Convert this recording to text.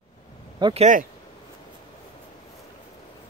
Okay.